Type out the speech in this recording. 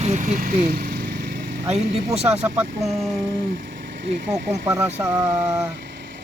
50 ay hindi po sasapat kung ikukumpara sa.